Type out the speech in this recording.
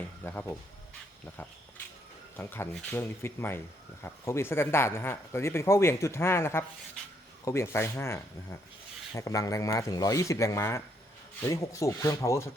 นะครับผม นะครับ ทั้งคันเครื่องนี้ฟิตใหม่นะครับข้อเหวี่ยง standard นะฮะตอนนี้เป็นข้อเหวี่ยงจุด5นะครับ ข้อเหวี่ยงไซส์5นะฮะให้กำลังแรงม้าถึง 120 แรงม้า ตัวนี้ 6 สูบเครื่อง power.